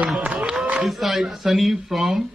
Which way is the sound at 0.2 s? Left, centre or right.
Right.